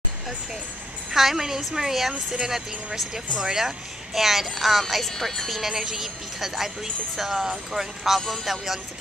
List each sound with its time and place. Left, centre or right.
1.1 s a woman's voice: centre
4.8 s speech: centre
5.6 s a woman's voice: centre